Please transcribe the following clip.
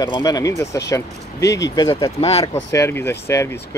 Van benne mindösszesen, végigvezetett márka szervizes szerviz.